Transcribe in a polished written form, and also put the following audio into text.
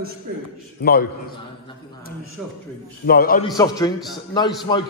Spirits? No. No, nothing like that. Only soft drinks? No, only soft drinks. No smoking.